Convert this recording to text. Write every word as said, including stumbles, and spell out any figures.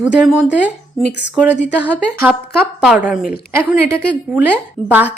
দুধের মধ্যে মিক্স করে দিতে হবে half cup powder milk. এখন এটাকে গুলে বাকি।